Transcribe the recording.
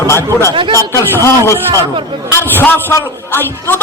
ভাইপোরা একটা সহজ সরল। আর সহজ সরল।